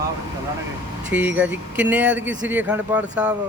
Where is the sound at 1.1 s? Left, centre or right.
Centre.